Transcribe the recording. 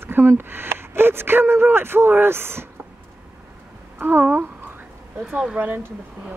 It's coming right for us. Oh. Let's all run into the field.